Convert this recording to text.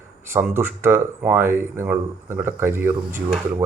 സന്തുഷ്ടമായി നിങ്ങൾ നിങ്ങളുടെ കരിയറും ജീവിതത്തിലും.